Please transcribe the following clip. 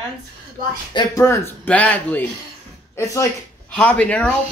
It burns badly. It's like habanero.